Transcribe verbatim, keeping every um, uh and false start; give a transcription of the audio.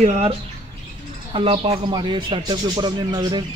यार, अल्लाह पाक हमारे सेटअप के ऊपर अपनी नज़रें।